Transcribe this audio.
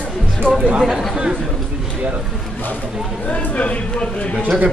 Bet čia kaip.